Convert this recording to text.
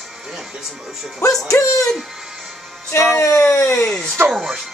Damn, get some OSHA What's good? Yay! Star Wars.